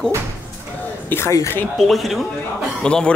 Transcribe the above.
Ik ga hier geen polletje doen, want dan worden.